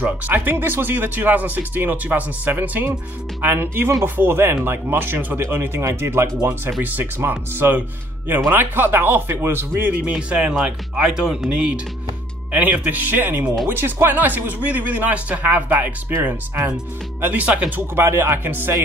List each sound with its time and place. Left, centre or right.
0.0 s speech: right
9.9 s speech: centre
17.2 s speech: right